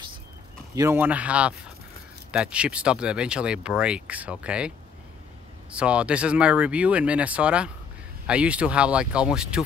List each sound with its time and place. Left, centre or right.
0.7 s speech: centre